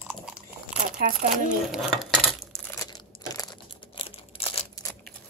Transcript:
Got passed on to me.